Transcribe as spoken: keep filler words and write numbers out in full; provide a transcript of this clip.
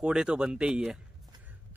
पकौड़े तो बनते ही है।